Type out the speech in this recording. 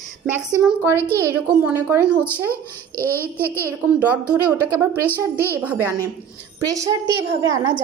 Maximum করে কি এরকম মনে করেন হচ্ছে এই থেকে এরকম ডট ধরে ওটাকে আবার প্রেশার দিয়ে এভাবে আনে, প্রেশার দিয়ে এভাবে আনা।